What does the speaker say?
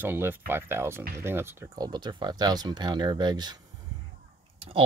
Lift 5000. I think that's what they're called, but they're 5,000 pound airbags.